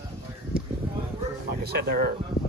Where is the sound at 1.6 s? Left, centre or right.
Right.